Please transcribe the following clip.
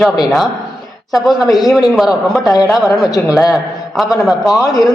அப்படின்னா, சப்போஸ் நம்ம ஈவினிங் வரோம், ரொம்ப டயர்டாக வரோம்னு வச்சுங்களேன். அப்போ நம்ம பால்.